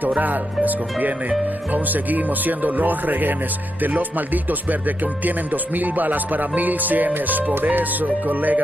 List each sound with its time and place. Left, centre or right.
0.2 s speech: right